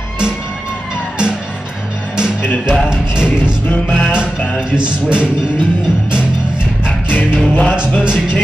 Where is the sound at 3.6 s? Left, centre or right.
Left.